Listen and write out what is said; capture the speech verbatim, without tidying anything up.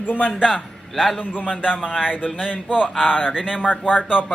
Gumanda, lalong gumanda, mga idol. Ngayon po, uh, Rene Mark Cuarto.